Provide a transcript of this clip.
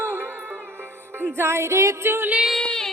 যায় রে চলে।